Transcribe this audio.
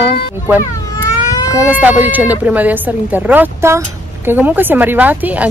Comunque, cosa stavo dicendo prima di essere interrotta? Che comunque siamo arrivati.